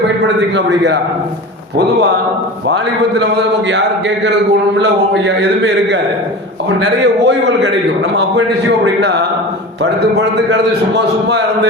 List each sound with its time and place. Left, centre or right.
0.3 s a man's voice: right
4.2 s a man's voice: right
6.7 s a man's voice: right
8.8 s a man's voice: right